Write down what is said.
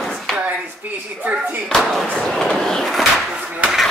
This guy and his PG-13 jokes. Gets me every